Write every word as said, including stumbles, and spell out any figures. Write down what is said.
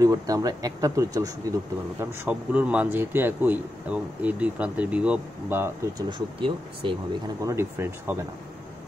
পরিবর্তে আমরা একটা তড়িৎচালক শক্তি ধরতে পারবো, কারণ সবগুলোর মান যেহেতু একই এবং এই দুই প্রান্তের বিভব বা তড়িৎচালক শক্তিও সেম হবে, এখানে কোনো ডিফারেন্স হবে না।